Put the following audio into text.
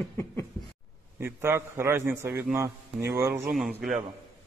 Итак, разница видна невооруженным взглядом.